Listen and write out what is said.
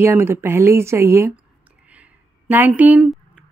में तो पहले ही चाहिए। 19।